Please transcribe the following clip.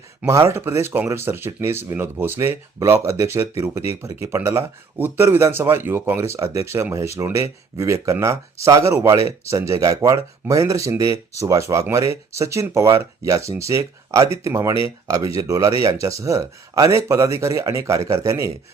महाराष्ट्र प्रदेश काँग्रेस सरचिटणीस विनोद भोसले, ब्लॉक अध्यक्ष तिरुपती फरकी पंडला, उत्तर विधानसभा युवक काँग्रेस अध्यक्ष महेश लोंढे, विवेक खन्ना, सागर उबाळे, संजय गायकवाड, महेंद्र शिंदे, सुभाष वाघमारे, सचिन पवार, यासिन शेख, आदित्य म्हामाणे, अभिजित डोलारे यांच्यासह अनेक पदाधिकारी आणि कार्यकर्त्यांनी.